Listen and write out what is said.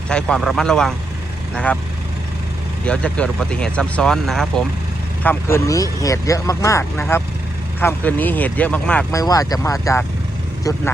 ใช้ความระมัดระวัง นะครับ เดี๋ยวจะเกิดอุบัติเหตุซ้ำซ้อนนะครับผมค่ำคืนนี้เหตุเยอะมากๆนะครับ ค่ำคืนนี้เหตุเยอะมากๆ ไม่ว่าจะมาจาก จุดไหน